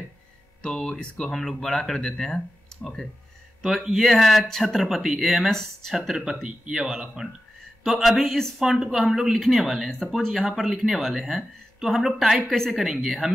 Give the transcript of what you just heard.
तो इसको हम लोग बड़ा कर देते हैं। ओके, तो ये है छत्रपति, AMS Chhatrapati, ये वाला फॉन्ट। तो अभी इस फॉन्ट को हम लोग लिखने वाले हैं। सपोज यहाँ पर लिखने वाले हैं, तो हम लोग टाइप कैसे करेंगे? हम